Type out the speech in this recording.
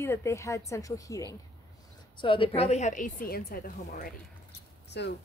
That they had central heating. So they probably have AC inside the home already. So.